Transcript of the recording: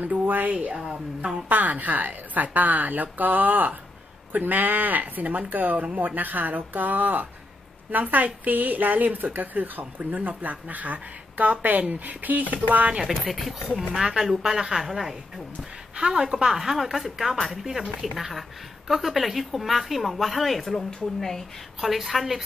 ด้วย น้องป่านค่ะ สายป่านแล้วก็ คุณแม่ Cinnamon Girl น้องมดนะคะ แล้วก็ น้องไซฟีและริมสุดก็คือของคุณนุ่นนบลักษ์นะคะ ก็เป็นพี่คิดว่าเนี่ยเป็นเซตที่คุ้มมากแล้วรู้ป่ะราคาเท่าไหร่ถุง500 กว่าบาท 599 บาทถ้าพี่ๆจำไม่ผิดนะคะ ก็คือเป็นอะไรที่คุ้มมากที่มองว่าถ้าเราอยากจะลงทุนในคอลเลกชันลิป